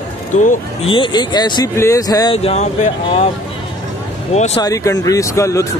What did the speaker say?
तो ये एक ऐसी प्लेस है जहाँ पे आप बहुत सारी कंट्रीज़ का लुत्फ़।